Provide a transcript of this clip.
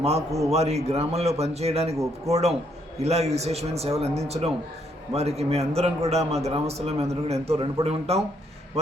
మాకు వారి గ్రామంలో పనిచేయడానికి ఒప్పుకోవడం, ఇలాగ విశేషమైన సేవలు అందించడం, వారికి మేమందరం కూడా మా గ్రామస్తులు మేమందరం కూడా ఎంతో రుణపడి ఉంటాం.